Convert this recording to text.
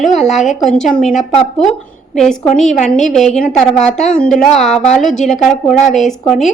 అలాగే కొంచెం మినపప్పు వేసుకొని ఇవన్నీ వేగిన తర్వాత అందులో ఆవాలు, జీలకర్ర కూడా వేసుకొని.